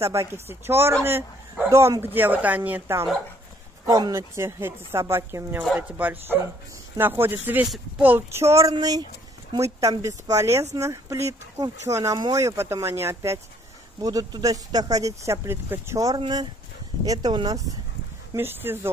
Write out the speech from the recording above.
Собаки все черные. Дом, где вот они там в комнате, эти собаки у меня вот эти большие, находятся. Весь пол черный. Мыть там бесполезно плитку. Что намою, потом они опять будут туда-сюда ходить. Вся плитка черная. Это у нас межсезонье.